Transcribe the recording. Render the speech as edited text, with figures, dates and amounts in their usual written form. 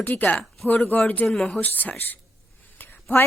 ঘটিকা ঘোর গর্জন মহোচ্ছ্বাস। ভয়।